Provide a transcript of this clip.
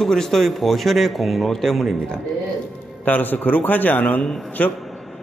그리스도의 보혈의 공로 때문입니다. 따라서 거룩하지 않은, 즉